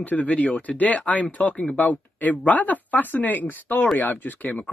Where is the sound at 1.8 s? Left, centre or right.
Left.